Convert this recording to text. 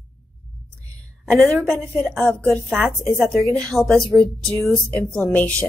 Another benefit of good fats is that they're going to help us reduce inflammation.